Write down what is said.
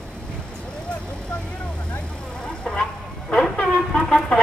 それはドクターイエローがない。電車が通過します。